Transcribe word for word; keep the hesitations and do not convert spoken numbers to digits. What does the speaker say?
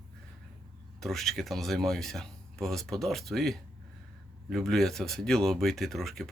Трошечки там займаюся по господарству і люблю я це все діло обійти трошки.